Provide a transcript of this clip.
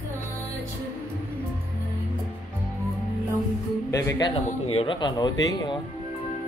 BBK là một thương hiệu rất là nổi tiếng nha các bạn.